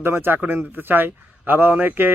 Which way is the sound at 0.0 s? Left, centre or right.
Right.